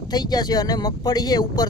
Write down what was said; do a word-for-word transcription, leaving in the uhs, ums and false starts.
થઈ ગયા છે અને મગફળી છે ઉપર.